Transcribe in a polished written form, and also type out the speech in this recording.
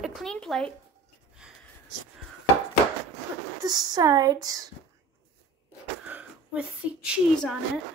A clean plate. Put the sides with the cheese on it.